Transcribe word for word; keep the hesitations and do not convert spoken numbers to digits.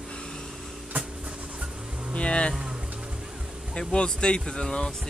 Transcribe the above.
Yeah, it was deeper than last